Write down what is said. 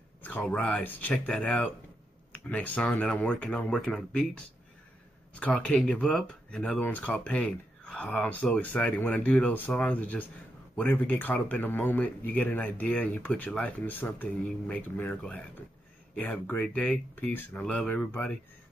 It's called Rise. Check that out. Next song that I'm working on beats. It's called Can't Give Up, and the other one's called Pain. Oh, I'm so excited. When I do those songs, it's just whatever get caught up in the moment, you get an idea and you put your life into something and you make a miracle happen. You have a great day. Peace, and I love everybody.